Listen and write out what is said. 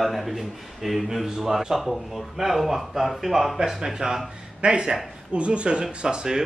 Nə bilim, mövzular çap olunur, məlumatlar, filan, bəsməkan. Nəysə, uzun sözün qısası.